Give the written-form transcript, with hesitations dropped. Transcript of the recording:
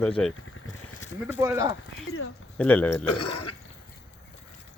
സന്തോഷമായി. ഇങ്ങോട്ട് പോയടാ. ഇല്ല ഇല്ല, വരില്ല വരില്ല.